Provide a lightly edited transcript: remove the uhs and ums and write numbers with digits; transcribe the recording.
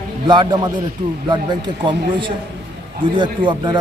Blood আমাদের একটু blood ব্যাংকে কম রয়েছে, যদি একটু আপনারা।